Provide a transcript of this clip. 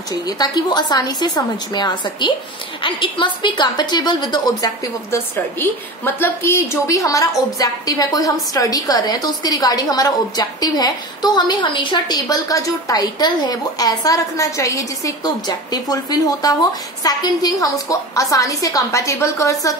चाहिए ताकि वो आसानी से समझ में आ सके। And it must be compatible with the objective of the study. मतलब कि जो भी हमारा ऑब्जेक्टिव है, कोई हम स्टडी कर रहे हैं तो उसके रिगार्डिंग हमारा ऑब्जेक्टिव है, तो हमें हमेशा टेबल का जो टाइटल है वो ऐसा रखना चाहिए जिससे एक तो ऑब्जेक्टिव फुलफिल होता हो, सेकंड थिंग हम उसको आसानी से कंपेटेबल कर सकें।